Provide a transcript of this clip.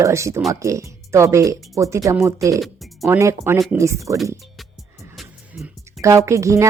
ভালোবাসি তোমাকে, তবে প্রতিটা মুহূর্তে অনেক অনেক মিস করি। কাউকে ঘৃণা।